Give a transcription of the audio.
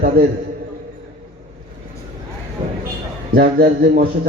তাদের যার যার যে মৎস্য।